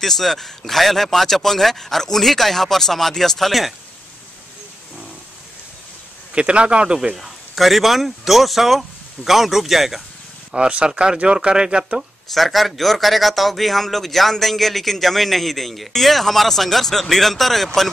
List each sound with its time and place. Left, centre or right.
0.0 s a man's voice: centre
6.3 s speech: right
7.2 s a man's voice: centre
10.5 s speech: centre
12.3 s a man's voice: centre